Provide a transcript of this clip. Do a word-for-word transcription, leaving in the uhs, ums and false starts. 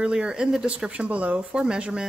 Earlier in the description below for measurement.